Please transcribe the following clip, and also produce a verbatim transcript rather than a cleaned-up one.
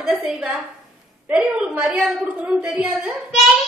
இதை செய்வ? பெரியவங்களுக்கு மரியாதை கொடுக்கணும்னு தெரியாது?